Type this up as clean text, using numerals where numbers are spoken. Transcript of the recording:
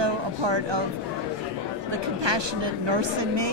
A part of the compassionate nurse in me.